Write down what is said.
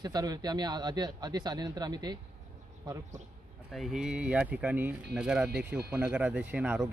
चालू होईल ते आम्ही आदेश आल्यानंतर आम्ही ते फॉरवर्ड करू. आता हे या ठिकाणी नगराध्यक्ष, उपनगराध्यक्ष आणि आरोग्य.